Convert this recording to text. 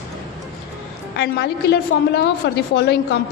And molecular formula for the following compound.